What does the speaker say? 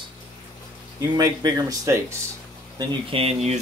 You make bigger mistakes than you can use.